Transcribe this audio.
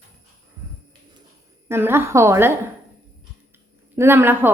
നമ്മളെ ഹോള്, ഇത് നമ്മളെ.